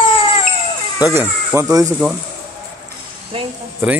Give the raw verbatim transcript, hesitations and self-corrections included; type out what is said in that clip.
¿Qué? ¿Cuánto dice que van? treinta. treinta.